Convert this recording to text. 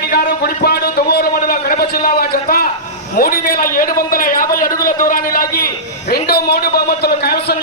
గారు గుడిపాడు దువ్వూరు మండలం కడప జిల్లా వారి జత 3750 అడుగుల దూరాన్ని లాగి 2, 3 బహుమతులు కైవసం.